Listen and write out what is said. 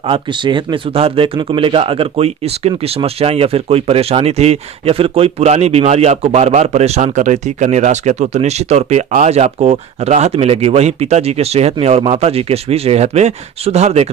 आपकी सेहत में सुधार देखने को मिलेगा। अगर कोई स्किन की समस्याएं या फिर कोई परेशानी थी या फिर कोई पुरानी बीमारी आपको बार बार परेशान कर रही थी कन्या राशि के, तो निश्चित तौर पे आज आपको राहत मिलेगी। वहीं पिताजी के सेहत में और माता जी के भी सेहत में सुधार देखने।